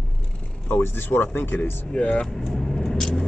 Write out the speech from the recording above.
Oh, is this what I think it is? Yeah.